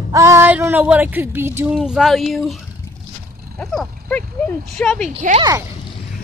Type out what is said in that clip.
I don't know what I could be doing without you. That's a freaking chubby cat.